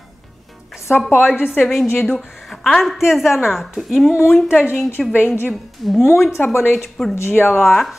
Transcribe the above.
Só pode ser vendido artesanato e muita gente vende muito sabonete por dia lá.